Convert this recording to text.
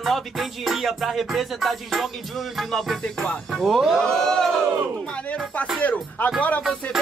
Quem diria, pra representar de Jogo em junho de 94. Muito maneiro, parceiro. Agora você